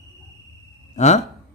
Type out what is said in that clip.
Hah?